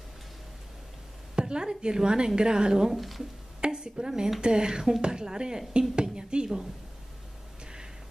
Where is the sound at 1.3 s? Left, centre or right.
Centre.